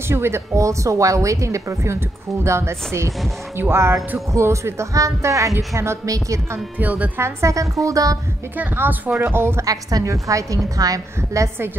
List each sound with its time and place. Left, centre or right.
0.1 s a woman's voice: right
0.6 s a woman's voice: right
6.8 s a woman's voice: right
7.2 s a woman's voice: right
8.5 s a woman's voice: right
9.7 s a woman's voice: right
11.1 s a woman's voice: right